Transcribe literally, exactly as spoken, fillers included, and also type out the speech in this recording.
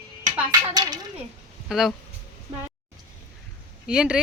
ಅದಾವ. ಏನ್ರಿ?